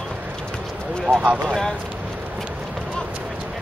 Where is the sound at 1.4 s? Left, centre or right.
Centre.